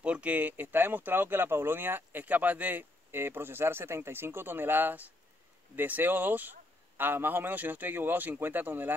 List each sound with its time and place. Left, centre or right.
0.0 s a man's voice: right